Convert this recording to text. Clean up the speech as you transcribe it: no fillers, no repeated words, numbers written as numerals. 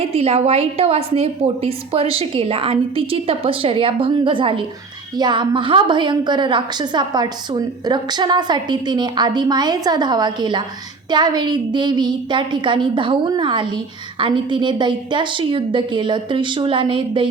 तिला वाईट वासनेपोटी स्पर्श केला आणि तिची तपश्चर्या भंग झाली. या महाभयंकर राक्षसापासून रक्षणासाठी तिने आदिमायेचा धावा केला. त्यावेळी देवी त्या ठिकाणी धावून आली आणि तिने दैत्याशी युद्ध केलं. त्रिशूलाने.